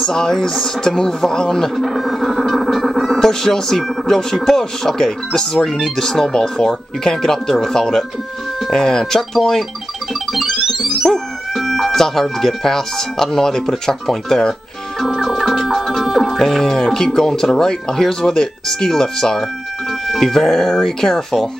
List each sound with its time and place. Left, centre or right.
0.0 s speech: centre
1.8 s speech: centre
2.3 s music: centre
3.2 s speech: centre
10.3 s speech: centre
15.0 s music: centre
16.3 s speech: centre